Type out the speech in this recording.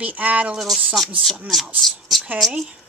Add a little something, something else, okay?